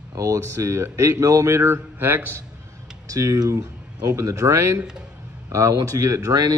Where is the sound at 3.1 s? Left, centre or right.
Right.